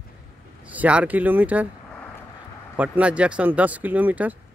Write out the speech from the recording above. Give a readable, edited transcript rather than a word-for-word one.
4 kilometre, Patna junction 10 kilometre.